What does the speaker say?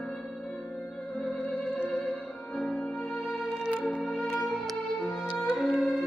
(no speech)